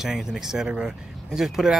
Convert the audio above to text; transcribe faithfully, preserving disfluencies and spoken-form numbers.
Chains and et cetera. And just put it out.